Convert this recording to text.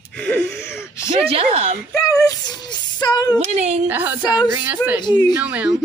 Good job. That was so winning. That whole time, Green, I said, no, ma'am.